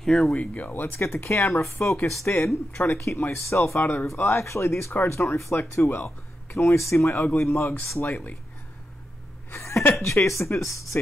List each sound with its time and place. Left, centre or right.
0.0 s speech: centre
0.3 s speech: left
0.7 s speech: left
1.3 s speech: left
5.8 s speech: left
6.5 s speech: left
9.6 s a sound: left
10.0 s speech: left
10.6 s speech: left